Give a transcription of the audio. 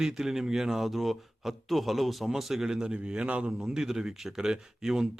ರೀತಿಯಲ್ಲಿ ನಿಮ್ಗೇನಾದರೂ ಹತ್ತು ಹಲವು ಸಮಸ್ಯೆಗಳಿಂದ ನೀವು ಏನಾದರೂ ನೊಂದಿದ್ರೆ ವೀಕ್ಷಕರೇ, ಈ ಒಂದು.